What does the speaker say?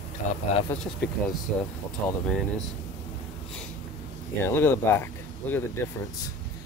Top half. It's just because how tall the van is. Yeah, look at the back. Look at the difference.